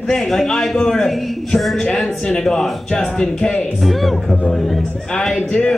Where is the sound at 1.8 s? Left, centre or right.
Centre.